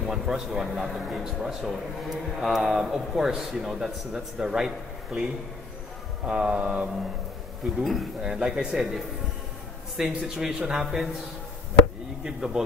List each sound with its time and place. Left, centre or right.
0.0 s speech: centre
7.8 s speech: centre
12.3 s speech: centre